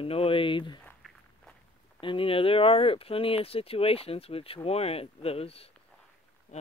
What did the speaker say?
Annoyed. And, you know, there are plenty of situations which warrant those.